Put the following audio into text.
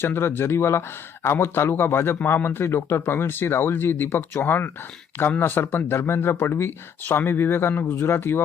ચંદ્ર જરીવાલા, આમોદ તાલુકા ભાજપ મહામંત્રી ડોક્ટર પ્રવીણસિંહ રાહુલજી, દીપક ચૌહાણ, ગામના સરપંચ ધર્મેન્દ્ર પડવી, સ્વામી વિવેકાનંદ ગુજરાત યુવા.